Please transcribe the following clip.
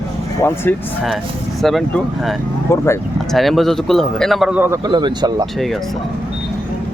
16 72 45। আচ্ছা, এই নাম্বার যোগাযোগ করলে হবে? এই নাম্বারে যোগাযোগ করলে হবে ইনশাল্লাহ। ঠিক আছে।